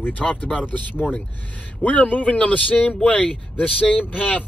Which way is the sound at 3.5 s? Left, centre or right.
Left.